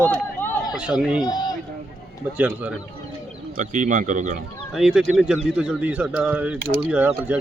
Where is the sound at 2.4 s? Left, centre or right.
Centre.